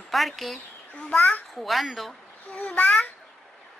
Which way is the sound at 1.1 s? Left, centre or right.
Left.